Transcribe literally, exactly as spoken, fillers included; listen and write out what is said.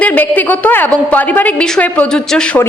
ব্যক্তিগত এবং পারিবারিক বিষয়ে প্রযোজ্য।